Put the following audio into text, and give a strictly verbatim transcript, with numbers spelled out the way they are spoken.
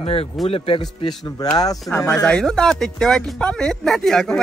Mergulha, pega os peixes no braço, né? Ah, mas aí não dá, tem que ter um equipamento, né, Tiago?